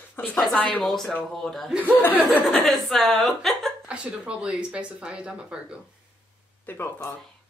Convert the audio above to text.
Because I am also a hoarder. So. I should have probably specified I'm a Virgo. They both are.